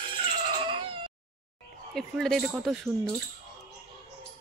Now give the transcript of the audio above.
এই ফুলটা দেখতে কত সুন্দর।